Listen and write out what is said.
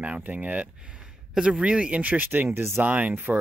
Mounting it. Has a really interesting design for